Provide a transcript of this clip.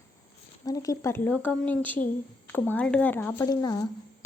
మనకి పరలోకం నుంచి కుమారుడుగా రాబడిన.